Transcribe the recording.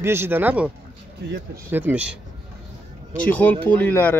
5idan ha bu? 70. 70. Чехол polilari.